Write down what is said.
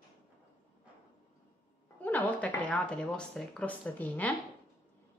Una volta create le vostre crostatine,